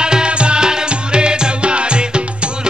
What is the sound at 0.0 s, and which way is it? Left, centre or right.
Music, right.